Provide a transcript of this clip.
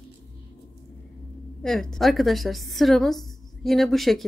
Evet arkadaşlar, sıramız yine bu şekilde.